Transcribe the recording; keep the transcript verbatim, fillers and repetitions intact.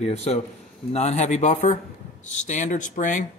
So non-heavy buffer, standard spring.